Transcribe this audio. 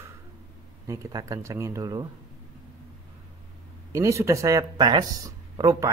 Ini kita kencengin dulu. Ini sudah saya tes,